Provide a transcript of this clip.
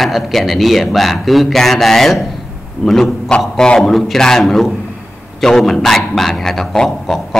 ឥតគណនា បាទ គឺការដែលមនុស្សកោះក មនុស្សច្រើន មនុស្សចូលមិនដាច់ បាទ គេហៅថាកោះក។